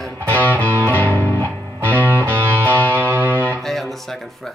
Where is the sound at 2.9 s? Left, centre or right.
Right.